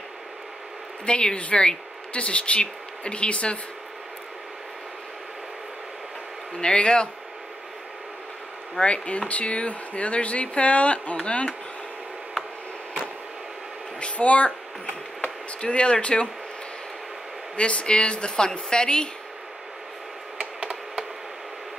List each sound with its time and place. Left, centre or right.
1.0 s speech: left
6.6 s a woman's voice: left
8.7 s a woman's voice: left
13.9 s a sound: left
15.6 s a woman's voice: left
17.6 s a woman's voice: left